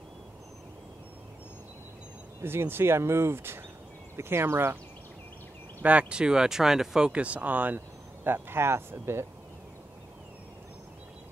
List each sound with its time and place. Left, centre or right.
2.4 s speech: right
5.8 s speech: right
7.1 s speech: centre; by 9.2 s right